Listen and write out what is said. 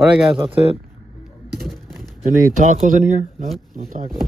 All right, guys, that's it. Any tacos in here? No, no tacos.